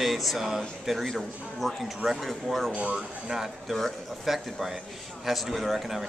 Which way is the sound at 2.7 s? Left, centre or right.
Right.